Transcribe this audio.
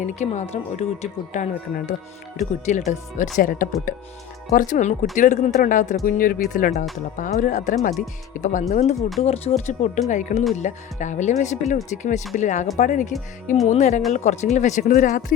എനിക്ക് മാത്രം ഒരു കുറ്റി പുട്ടാണ് വെക്കുന്നത് കേട്ടോ. ഒരു കുറ്റിയിലിട്ട് ഒരു ചിരട്ട പുട്ട്. കുറച്ച് നമ്മൾ കുറ്റിയിലെടുക്കുന്ന അത്ര ഉണ്ടാകത്തില്ല, കുഞ്ഞൊരു പീസിലുണ്ടാകത്തുള്ളൂ. അപ്പോൾ ആ ഒരു അത്രയും മതി. ഇപ്പം വന്ന് വന്ന് ഫുഡ് കുറച്ച് കുറച്ച് പുട്ടും കഴിക്കണമെന്നില്ല. രാവിലെയും വിശപ്പില്ല, ഉച്ചയ്ക്കും വിശപ്പില്ല. ആകപ്പാടെ എനിക്ക് ഈ 3 നേരങ്ങളിൽ കുറച്ചെങ്കിലും വിശക്കുന്നത് രാത്രി.